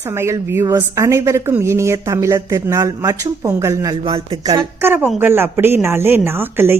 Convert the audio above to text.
சமையல் வியூவர்ஸ் அனைவருக்கும் இனிய தமிழர் திருநாள் மற்றும் பொங்கல் நல்வாழ்த்துக்கள். சக்கரை பொங்கல் அப்படின்னாலே நாக்குல